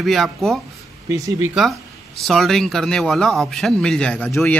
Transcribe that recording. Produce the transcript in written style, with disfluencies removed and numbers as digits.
भी आपको पीसीबी का सोल्डरिंग करने वाला ऑप्शन मिल जाएगा, जो ये।